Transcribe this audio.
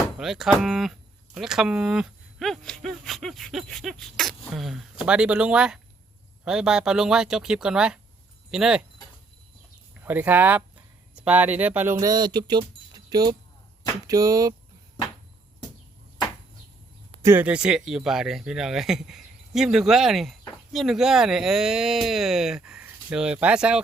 คนละคำ คนละคำ สบายดีปะลุงไว้ บายบายปะลุงไว้ จบคลิปก่อนไว้ พี่เนย สวัสดีครับ สบายดีเด้อปะลุงเด้อ จุ๊บจุ๊บ จุ๊บจุ๊บ จุ๊บจุ๊บ เตือจะเชะอยู่บาดเลยพี่น้องเอ้ย ยิ้มดีกว่านี่ ยิ้มดีกว่านี่ เออ โดย ไปซะ